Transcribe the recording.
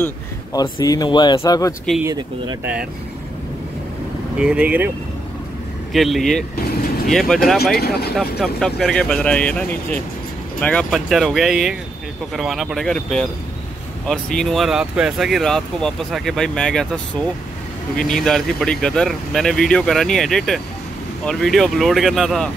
और सीन हुआ ऐसा कुछ कि ये देखो ज़रा टायर, ये देख रहे हो के लिए ये बज रहा है भाई, ठप ठप ठप ठप करके बज रहा है ये ना नीचे। तो मैं कहा पंचर हो गया ये, इसको करवाना पड़ेगा रिपेयर। और सीन हुआ रात को ऐसा कि रात को वापस आके भाई मैं गया था सो, क्योंकि नींद आ रही थी बड़ी गदर। मैंने वीडियो करा नहीं एडिट, और वीडियो अपलोड करना था।